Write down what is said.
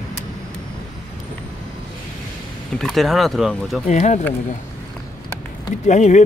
지금 배터리 하나 들어간 거죠? 예, 하나 들어간 거죠. 아니 왜